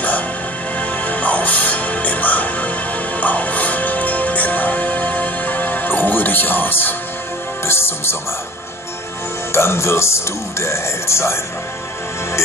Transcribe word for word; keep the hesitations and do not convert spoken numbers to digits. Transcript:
Auf immer, auf immer. Ruhe dich aus bis zum Sommer. Dann wirst du der Held sein.